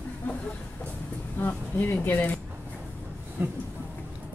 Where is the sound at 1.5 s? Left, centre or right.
Left.